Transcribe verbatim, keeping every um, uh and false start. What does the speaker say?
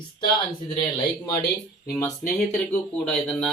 ಇಷ್ಟ ಅನಿಸಿದ್ರೆ ಲೈಕ್ ಮಾಡಿ, ನಿಮ್ಮ ಸ್ನೇಹಿತರಿಗೂ ಕೂಡ ಇದನ್ನ.